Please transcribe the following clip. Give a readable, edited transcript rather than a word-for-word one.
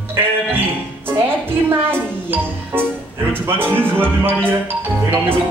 Hebe. Hebe Maria. Eu te batizo, Hebe Maria, em nome do